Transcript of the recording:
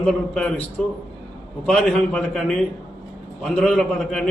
రూపాయలు ఇస్తూ ఉపాధి హామీ పథకాన్ని, 100 రోజుల పథకాన్ని.